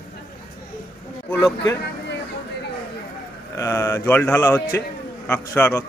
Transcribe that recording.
উপলক্ষে জল ঢালা হচ্ছে কাঁকসা রথ।